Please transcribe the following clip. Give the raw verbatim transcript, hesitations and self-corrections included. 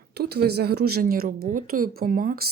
Тут ви загружені роботою по максимуму.